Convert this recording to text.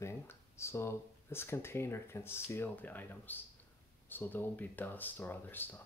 So this container can seal the items so there won't be dust or other stuff.